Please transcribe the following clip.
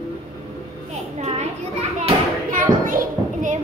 Okay, can you do that? Natalie? And then.